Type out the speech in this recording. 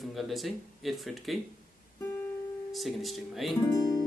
फिङ्गरले चाहिँ 8 फ्रेटकै सेकेन्ड स्ट्रिङमा है।